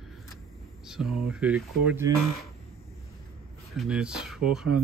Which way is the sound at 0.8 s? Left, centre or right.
Centre.